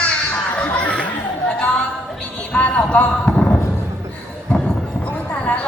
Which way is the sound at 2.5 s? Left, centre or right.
Centre.